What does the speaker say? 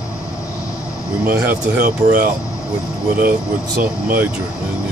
We may have to help her out with something major. And